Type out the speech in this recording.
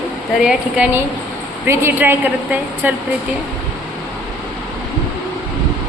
तर या ठिकाणी प्रीती ट्राय करत आहे. चल प्रीती.